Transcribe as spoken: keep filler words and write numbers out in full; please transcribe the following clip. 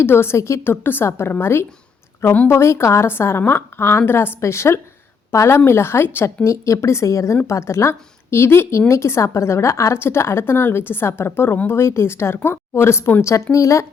தோசைக்கு தொட்டு சாப்பிட்ற மாதிரி ரொம்பவே காரசாரமாக ஆந்திரா ஸ்பெஷல் பழமிளகாய் சட்னி எப்படி செய்யறதுன்னு பார்த்துடலாம். இது இன்றைக்கி சாப்பிட்றத விட அரைச்சிட்டு அடுத்த நாள் வச்சு சாப்பிட்றப்போ ரொம்பவே டேஸ்ட்டாக இருக்கும். ஒரு ஸ்பூன் சட்னியில்.